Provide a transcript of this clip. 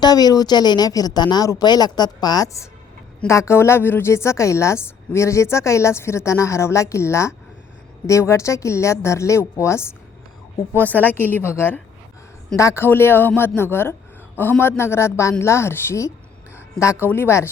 वेरूळच्या लेण्या फिरताना रुपये लागतात 5. दाखवला विरुजेचा कैलास, विरजेचा कैलास फिरताना हरवला किल्ला. देवगडच्या किल्ल्यात धरले उपवास, उपवासाला केली भगर. दाखवले अहमदनगर, अहमदनगरात बांधला हरशी, दाखवली बार्शी.